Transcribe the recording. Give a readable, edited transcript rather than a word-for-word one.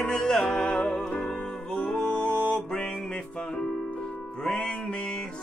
Me love, oh, bring me fun, bring me.